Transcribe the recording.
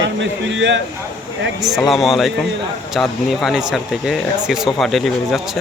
আসসালামু আলাইকুম। চাঁদনি ফার্নিচার থেকে এক seat sofa delivery যাচ্ছে।